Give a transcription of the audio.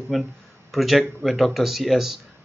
Project, where Dr. C.S.